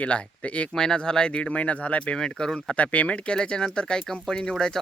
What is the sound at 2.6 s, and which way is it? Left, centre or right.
Speech, left.